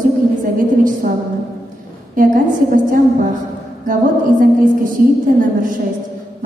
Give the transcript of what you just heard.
Елизавета Вячеславовна. Иоганн Себастьян Бах. Гавот из английской сюиты номер 6.